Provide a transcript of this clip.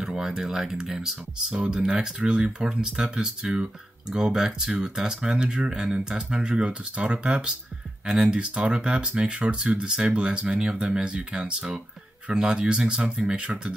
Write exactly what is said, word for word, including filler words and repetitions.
Why they lag in games. So, so the next really important step is to go back to Task Manager, and in Task Manager go to Startup Apps, and in the Startup Apps make sure to disable as many of them as you can. So if you're not using something, make sure to